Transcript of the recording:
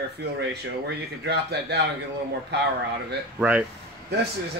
Fuel ratio, where you could drop that down and get a little more power out of it. Right. This is